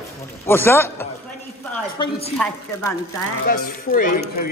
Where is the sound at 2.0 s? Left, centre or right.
Centre.